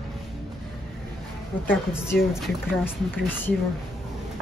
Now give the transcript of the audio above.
Вот так вот сделать прекрасно, красиво.